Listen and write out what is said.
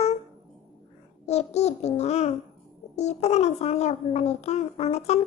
எப்படி இருப்பீங்க? இப்போ தான் நான் சேனலை ஓப்பன் பண்ணியிருக்கேன். வாங்க சேனல்.